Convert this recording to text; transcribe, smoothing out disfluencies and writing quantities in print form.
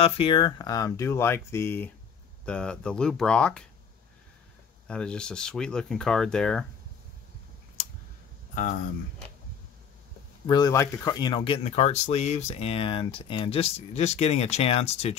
Here, do like the Lou Brock. That is just a sweet looking card there. Really like the, you know, getting the cart sleeves and just getting a chance to